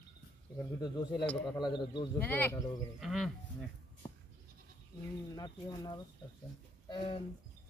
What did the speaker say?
এখানে দুটো জোশই লাগবে, কথা লাগবে জোর জোর করে, নাহলে হবে না। না।